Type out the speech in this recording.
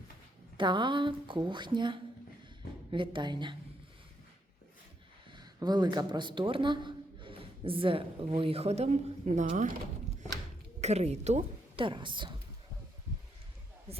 Та кухня, вітальня. Велика, просторна, з виходом на криту терасу.